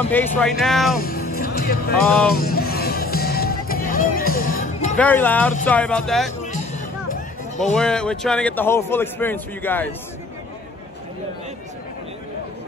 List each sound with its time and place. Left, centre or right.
0.1 s speech: centre
0.9 s speech: left
1.4 s music: left
4.9 s speech: centre
6.4 s music: centre
7.7 s speech: centre